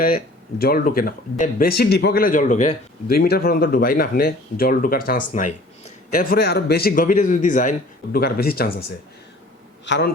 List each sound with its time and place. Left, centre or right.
0.6 s speech: left
9.8 s a man's voice: left